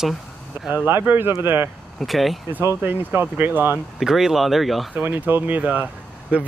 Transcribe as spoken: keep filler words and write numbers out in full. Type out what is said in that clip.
Uh, library's over there. Okay. This whole thing is called the Great Lawn. The Great Lawn, there we go. So when you told me the... The